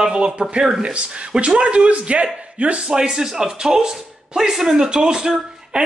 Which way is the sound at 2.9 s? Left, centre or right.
Centre.